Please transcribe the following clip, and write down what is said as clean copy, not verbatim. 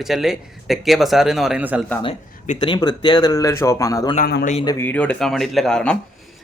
വെച്ചാൽ തെക്കേ ബസാർ എന്ന് പറയുന്ന സ്ഥലത്താണ്. അപ്പോൾ ഇത്രയും പ്രത്യേകതയുള്ള ഒരു ഷോപ്പാണ്. അതുകൊണ്ടാണ് നമ്മൾ ഇതിന്റെ വീഡിയോ എടുക്കാൻ വേണ്ടിയിട്ടുള്ള കാരണം.